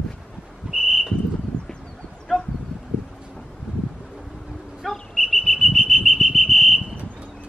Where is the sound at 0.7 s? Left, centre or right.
Right.